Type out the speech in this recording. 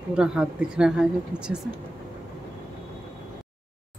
पूरा हाथ दिख रहा है पीछे से।